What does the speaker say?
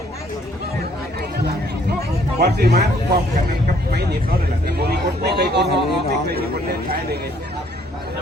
บอสซื้อมาพร้อมกันนั้นกับไม้เหน็บเราเนี่ยแหละแต่บ่มีคนไม่เคยมีคนได้ใช้เลยไง